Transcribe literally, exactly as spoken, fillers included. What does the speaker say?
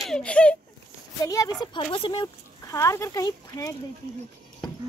चलिए अब इसे फरुआ से मैं उखाड़ कर कहीं फेंक देती हूँ।